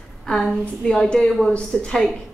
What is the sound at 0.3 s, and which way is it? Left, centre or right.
A woman's voice, centre.